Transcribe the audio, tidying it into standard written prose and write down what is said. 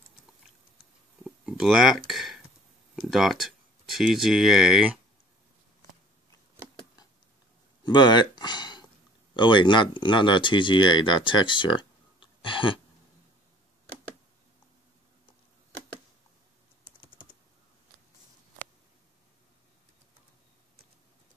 Black.tga, but oh wait, not .tga, .texture.